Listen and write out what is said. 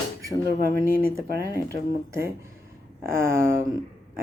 সুন্দরভাবে নিয়ে নিতে পারেন। এটার মধ্যে।